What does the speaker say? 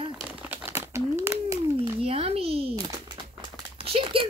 Mmm, yummy. Chicken.